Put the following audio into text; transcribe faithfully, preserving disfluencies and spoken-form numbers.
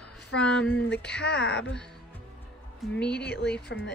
From the cab, immediately from the